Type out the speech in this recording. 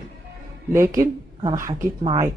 لكن أنا حكيت معاك.